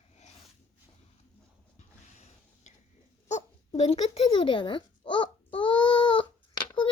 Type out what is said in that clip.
맨 끝에 두려나?